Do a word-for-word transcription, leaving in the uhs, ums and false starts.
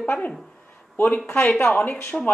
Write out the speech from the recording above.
পারেন? পরীক্ষা এটা অনেক সময়।